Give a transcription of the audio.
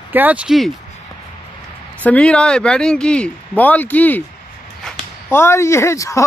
Catch की, समीर आए, batting की, बॉल की और ये जो।